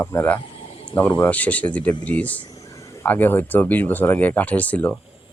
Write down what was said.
আপনারা নগরপাড়ার শেষে যেটা ব্রিজ, আগে হয়তো 20 বছর আগে কাঠের ছিল।